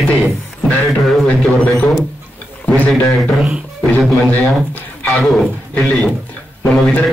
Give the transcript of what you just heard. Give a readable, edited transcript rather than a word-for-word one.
ರೀತಿ ಡೈರೆಕ್ಟರ್ ವೇದಿಕೆ ಬರಬೇಕು, ಮ್ಯೂಸಿಕ್ ಡೈರೆಕ್ಟರ್ ವಿಜಯ್ ಮಂಜಯ್ಯ ಹಾಗೂ ಇಲ್ಲಿ ನಮ್ಮ ವಿತರಕ.